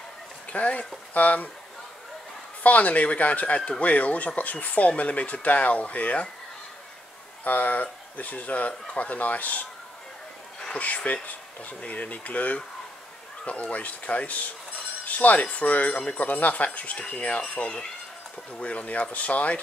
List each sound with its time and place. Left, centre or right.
0.5 s speech: left
2.6 s speech: left
7.4 s speech: left
10.7 s speech: left
18.5 s speech: left